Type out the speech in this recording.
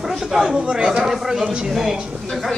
Протокол говорити, не про інші речі. Нехай.